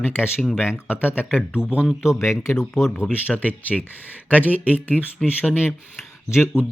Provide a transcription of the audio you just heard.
ক্যাশিং bank, অর্থাৎ একটা ডুবন্ত ব্যাংকের উপর ভবিষ্যতের চেক। কাজে এই ক্রিপস মিশনের যে